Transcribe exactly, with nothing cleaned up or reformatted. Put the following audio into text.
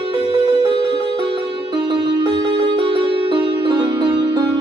(no speech)